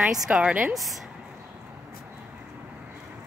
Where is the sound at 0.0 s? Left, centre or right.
Centre.